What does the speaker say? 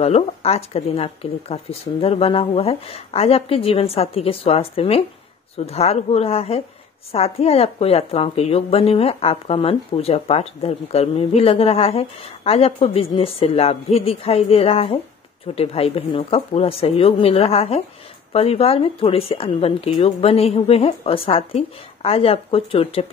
वालों, आज का दिन आपके लिए काफी सुंदर बना हुआ है। आज आपके जीवन साथी के स्वास्थ्य में सुधार हो रहा है। साथ ही आज आपको यात्राओं के योग बने हुए हैं। आपका मन पूजा पाठ धर्म कर्म में भी लग रहा है। आज आपको बिजनेस से लाभ भी दिखाई दे रहा है। छोटे भाई बहनों का पूरा सहयोग मिल रहा है। परिवार में थोड़े से अनबन के योग बने हुए हैं और साथ ही आज आपको चोट।